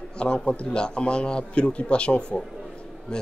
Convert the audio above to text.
Rencontre la, an b'an ka préoccupation fɔ.